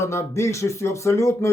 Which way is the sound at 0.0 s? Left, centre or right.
Left.